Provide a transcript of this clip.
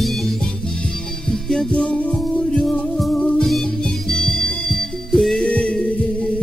Te adoro. Tú eres.